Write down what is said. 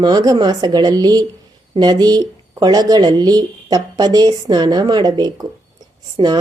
ಮಾಘ ಮಾಸಗಳಲ್ಲಿ ನದಿ ಕೊಳಗಳಲ್ಲಿ ತಪ್ಪದೇ ಸ್ನಾನ ಮಾಡಬೇಕು.